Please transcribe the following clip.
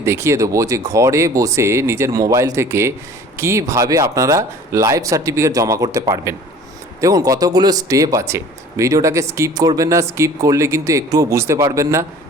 দেখিয়ে দেবো যে ঘরে বসে নিজের মোবাইল থেকে কীভাবে আপনারা লাইফ সার্টিফিকেট জমা করতে পারবেন। দেখুন, কতগুলো স্টেপ আছে, ভিডিওটাকে স্কিপ করবেন না, স্কিপ করলে কিন্তু একটুও বুঝতে পারবেন না।